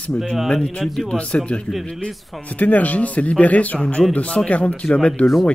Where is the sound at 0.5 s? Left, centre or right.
Left.